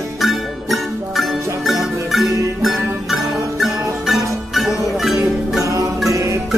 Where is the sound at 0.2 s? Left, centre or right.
Centre.